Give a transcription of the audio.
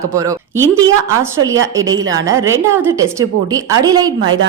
போறோம். India Australia இடையிலான இரண்டாவது டெஸ்ட் போட்டி அடிலைட் மைதான.